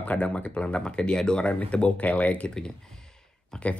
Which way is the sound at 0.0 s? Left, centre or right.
Left.